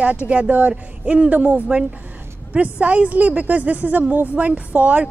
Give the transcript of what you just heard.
Together in the movement, precisely because this is a movement for